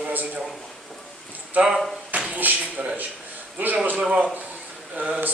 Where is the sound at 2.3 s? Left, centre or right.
Right.